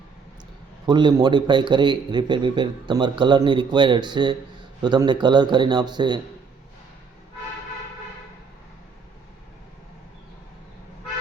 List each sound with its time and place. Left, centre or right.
0.9 s a man's voice: centre